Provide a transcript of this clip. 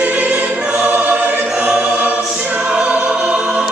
来感谢。